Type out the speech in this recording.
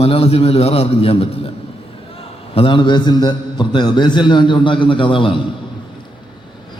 മലയാള സിനിമയിൽ വേറെ ആർക്കും ചെയ്യാൻ പറ്റില്ല. അതാണ് ബേസിലിന്റെ പ്രത്യേകത. ബേസിലിന് വേണ്ടി ഉണ്ടാക്കുന്ന കഥകളാണ്.